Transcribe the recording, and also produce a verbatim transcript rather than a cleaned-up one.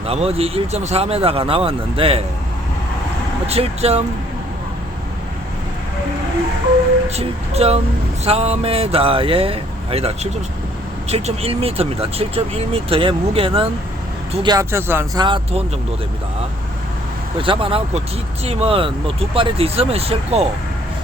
나머지 일 점 사 미터가 남았는데 칠 칠 점 사 미터에, 아니다, 칠 칠 점 일 미터입니다. 칠 점 일 미터의 무게는 두 개 합쳐서 한 사 톤 정도 됩니다. 잡아놨고 뒷짐은 뭐 두 팔레트 있으면 싣고.